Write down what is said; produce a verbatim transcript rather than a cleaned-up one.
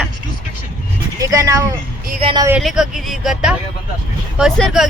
ಈಗ ನಾವು ಈಗ ನಾವು ಎಲ್ಲಿಗೆ ಹೋಗಿದ್ದೀವಿ ಗೊತ್ತಾ? ಹೊಸೂರ್ಗೆ.